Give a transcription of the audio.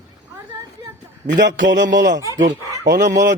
Arda abi bir dakika. Bir dakika, ona mola. Dur. Ona mola.